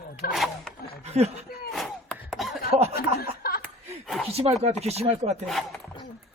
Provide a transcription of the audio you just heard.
기침할 것 같아, 기침할 것 같아.